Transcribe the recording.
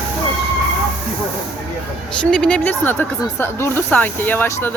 Şimdi binebilirsin ata kızım. Durdu sanki, yavaşladı.